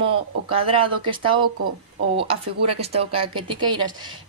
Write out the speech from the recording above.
O cadrado que está oco ou a figura que está oca que ti queiras.